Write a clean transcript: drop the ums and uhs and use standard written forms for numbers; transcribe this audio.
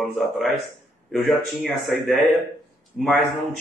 Anos atrás, eu já tinha essa ideia, mas não